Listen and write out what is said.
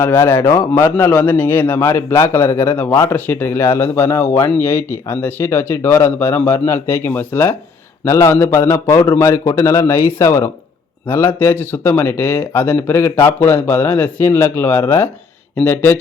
வேலை ஆகிடும். மறுநாள் வந்து நீங்கள் இந்த மாதிரி பிளாக் கலர் இருக்கிற இந்த வாட்டர் ஷீட் இருக்கு இல்லையா, அதில் வந்து பார்த்தீங்கன்னா 180 அந்த ஷீட்டை வச்சு டோரை வந்து பார்த்தீங்கன்னா மறுநாள் தேய்க்கும் பஸ்ஸில் நல்லா வந்து பார்த்தீங்கன்னா பவுட்ரு மாதிரி கொட்டு நல்லா நைஸாக வரும். நல்லா தேய்ச்சி சுத்தம் பண்ணிவிட்டு அதன் பிறகு டாப் கூட வந்து பார்த்தீங்கன்னா இந்த சீன் லாக்கில் வர்ற இந்த டச்.